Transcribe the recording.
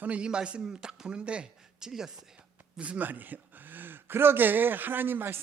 저는 이 말씀 딱 보는데 찔렸어요. 무슨 말이에요? 그러게 하나님 말씀.